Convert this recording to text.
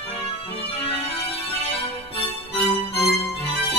(no speech)